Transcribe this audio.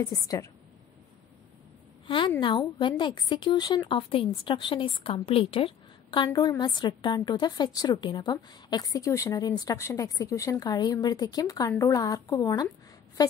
Register. And now when the execution of the instruction is completed, control must return to the fetch routine. അപ്പം execution, ഒരു ഇൻസ്ട്രക്ഷന്റെ execution കഴിയുമ്പോഴത്തേക്കും control ആർക്ക് പോകണം?